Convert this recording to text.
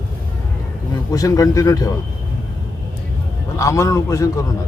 तुम्ही उपोषण कंटिन्यू ठेवा, पण आमरण उपोषण करू नका.